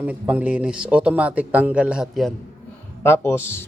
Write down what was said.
Panglinis. Automatic tanggal lahat yan. Tapos,